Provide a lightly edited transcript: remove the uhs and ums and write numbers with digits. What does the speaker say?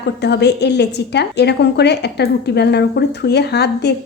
করতে হবে এই লেচিটা এরকম করে একটা রুটি বেলনার উপরে থুয়ে হাত দিয়ে।